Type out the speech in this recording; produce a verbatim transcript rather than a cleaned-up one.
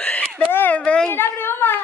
Ven, ven. Era broma.